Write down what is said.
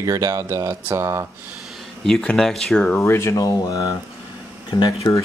Figured out that you connect your original connector.